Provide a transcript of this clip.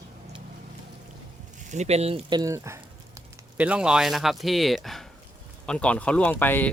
อันนี้เป็นร่องรอยนะครับ ที่ วันก่อนเขาล่วงไป